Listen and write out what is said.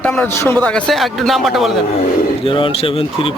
আমরা শুনবো তার কাছে, একটু নাম্বারটা বলে দেন। 0173।